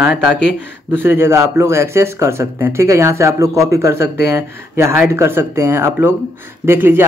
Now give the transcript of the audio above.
है ताकि दूसरी जगह आप लोग एक्सेस कर सकते हैं, ठीक है। यहाँ से आप लोग कॉपी कर सकते हैं या हाइड कर सकते हैं, आप लोग देख लीजिए।